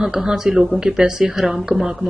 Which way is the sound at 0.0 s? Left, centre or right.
Centre.